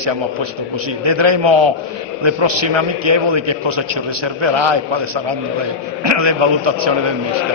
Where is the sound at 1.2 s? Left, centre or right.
Right.